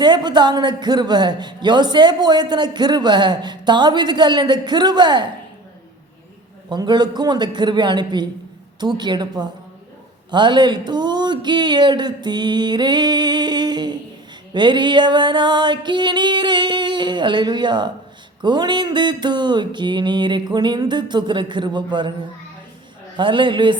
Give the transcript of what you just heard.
யோசேப்பு தாங்கின கிருபை, யோசேப்பு உயர்த்தின கிருபை, தாவீதுக்கு அல்ல இந்த கிருபை, உங்களுக்கும் அந்த கிருபை அனுப்பி தூக்கி எடுப்பா. அலையில் தூக்கி எடுத்தீரே, பெரியவனாக்கி நீரே. அல்லேலூயா. குனிந்து தூக்கி நீரே. குனிந்து தூக்குற கிருபை பாருங்க. அல்லேலூயா.